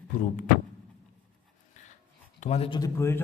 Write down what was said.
Proved. তোমাদের যদি প্রয়োজন।